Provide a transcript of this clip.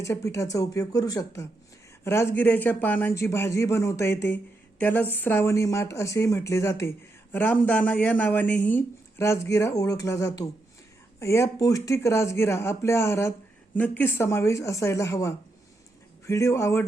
पिठाचा उपयोग करू शकता. राजगिऱ्याच्या पानांची भाजी बनवता येते, त्याला श्रावणी माठ असेही म्हटले जाते. रामदाना या नावानेही राजगिरा ओळखला जातो. या पौष्टिक राजगिरा आपल्या आहारात नक्कीच समावेश असायला हवा. व्हिडिओ आवड.